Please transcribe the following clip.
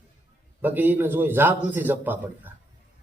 બાકી એને કોઈ જાપ નથી જપવા પડતા.